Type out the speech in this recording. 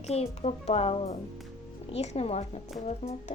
Пропало. Їх не можна повернути.